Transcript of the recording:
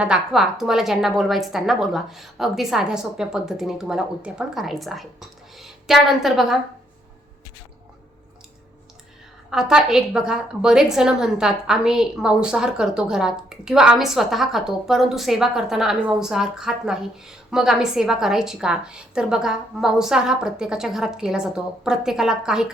दाखवा. तुम्हाला ज्यांना बोलवायचं त्यांना बोलवा. अगदी साध्या सोप्या पद्धतीने तुम्हाला उद्यापन करायचं आहे. त्यानंतर बघा, आता एक बघा, बरेच जण म्हणतात आम्ही मांसाहार करतो घरात किंवा आम्ही स्वतः खातो, परंतु सेवा करताना आम्ही मांसाहार खात नाही, मग आम्ही सेवा करायची का? तर बघा, मांसाहार हा प्रत्येकाच्या घरात केला जातो. प्रत्येकाला काही.